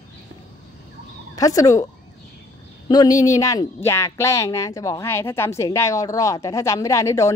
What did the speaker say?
พัสดุ นู่นนี่นี่นั่น อย่าแกล้งนะ จะบอกให้ถ้าจำเสียงได้ก็รอด แต่ถ้าจำไม่ได้นี่โดน